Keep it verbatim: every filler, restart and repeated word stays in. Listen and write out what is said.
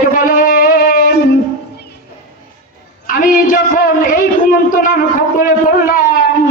বলেন, আমি যখন এই কুমন্ত্রণার খপ্পরে পড়লাম।